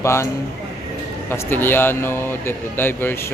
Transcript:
Pan Castellano Diversion.